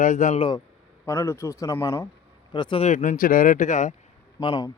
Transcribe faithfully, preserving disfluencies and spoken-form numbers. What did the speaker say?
రాజధానిలో పనులు చూస్తున్నాం మనం. ప్రస్తుతం ఇటు నుంచి డైరెక్ట్గా మనం.